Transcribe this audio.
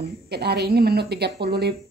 Hari ini menu 30.